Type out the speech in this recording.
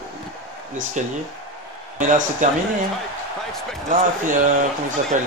l'escalier. Mais là, c'est terminé. Hein. Là, comment il s'appelle?